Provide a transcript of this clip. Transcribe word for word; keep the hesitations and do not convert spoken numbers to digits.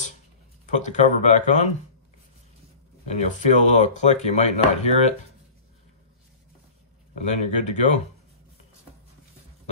Put the cover back on, and you'll feel a little click. You might not hear it, and then you're good to go.